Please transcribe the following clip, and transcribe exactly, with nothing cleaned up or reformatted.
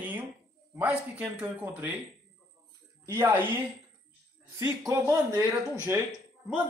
Mais pequeno que eu encontrei. E aí ficou maneira de um jeito. Maneira.